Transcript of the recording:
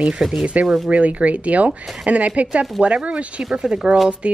For these. They were a really great deal. And then I picked up whatever was cheaper for the girls.